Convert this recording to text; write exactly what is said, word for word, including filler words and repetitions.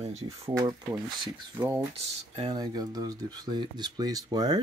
twenty-four point six volts, and I got those display, displaced wires.